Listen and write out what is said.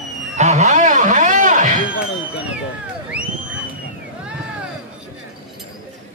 ఆహా ఆహా.